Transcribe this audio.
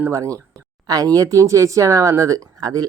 എന്ന് പറഞ്ഞ്. അനിയത്തിയും ചേച്ചിയാണ് വന്നത്. അതിൽ.